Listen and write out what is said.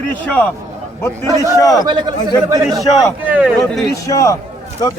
300, 3200, 3300, 3400।